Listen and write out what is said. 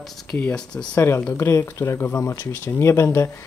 Jest serial do gry, którego wam oczywiście nie będę